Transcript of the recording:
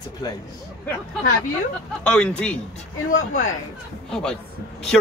Place. Have you? Oh, indeed. In what way? Oh, by